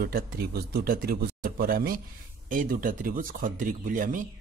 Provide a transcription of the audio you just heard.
এটা ত্ৰিভুজ, দুটা ত্ৰিভুজৰ পৰা আমি এই দুটা ত্ৰিভুজ সদৃশ বুলি আমি।